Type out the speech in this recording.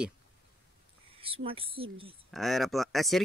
Шмакси, блядь. А Сергей.